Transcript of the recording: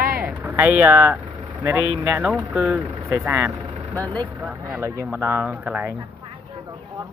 ហើយនារីម្នាក់នោះគឺស្រីស្អាត បើនេះ ឥឡូវយើងមកដល់កន្លែង។